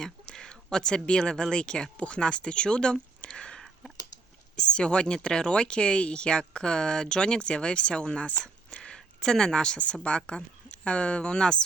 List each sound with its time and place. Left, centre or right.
0.0 s speech: centre
3.2 s a sound: centre
4.5 s speech: centre